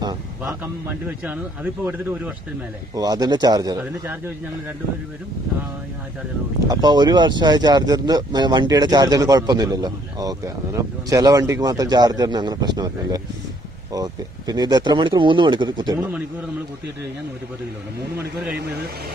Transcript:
അപ്പൊ ആ വണ്ടി വെച്ചാണ് അതിപ്പോ എടുത്തിട്ട് ഒരു വർഷത്തിന് മേലെ. ഓ, അതിന്റെ ചാർജർ. അതിന്റെ ചാർജ് വെച്ച് ഞങ്ങൾ രണ്ടുപേരും ആ ചാർജർ ഓടിക്കും. അപ്പൊ ഒരു വർഷമായ ചാർജറിന് വണ്ടിയുടെ ചാർജറിന് കുഴപ്പമൊന്നുമില്ലല്ലോ. ഓക്കെ, അങ്ങനെ ചില വണ്ടിക്ക് മാത്രം ചാർജറിന് അങ്ങനെ പ്രശ്നം വരുന്നില്ലേ? ഓക്കെ. പിന്നെ ഇത് എത്ര മണിക്കൂർ? 3 മണിക്കൂർ കുത്തിയിടണം. 3 മണിക്കൂർ നമ്മൾ കുത്തിയിട്ട് കഴിഞ്ഞാൽ 110 കിലോ ഉണ്ട്. 3 മണിക്കൂർ കഴിയുമ്പോൾ ഇത്.